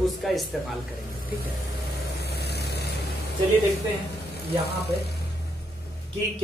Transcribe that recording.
उसका इस्तेमाल करेंगे, ठीक है। चलिए देखते हैं यहाँ पे कि।